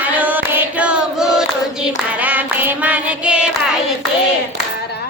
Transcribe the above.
મારો બેઠો ગુરુજી મારા મહેમાન કહેવાય છે. તારા.